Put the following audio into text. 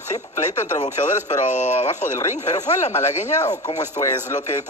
Sí, pleito entre boxeadores, pero abajo del ring. ¿Pero fue a la malagueña o cómo estuvo? Pues lo que